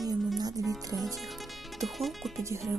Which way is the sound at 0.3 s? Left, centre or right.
Right.